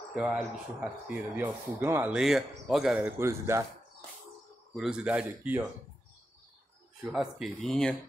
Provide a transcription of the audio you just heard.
Tem uma área de churrasqueira ali, ó, fogão a lenha. Ó, galera, curiosidade aqui, ó. Churrasqueirinha.